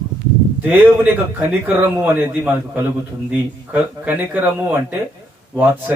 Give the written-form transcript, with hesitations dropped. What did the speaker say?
దేవుని యొక్క కనికరము అనేది మనకు కలుగుతుంది. కనికరము అంటే వాత్సల్యం.